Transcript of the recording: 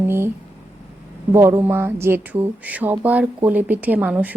বড় মা, জেঠু সবার কোলে পিঠে মানুষ।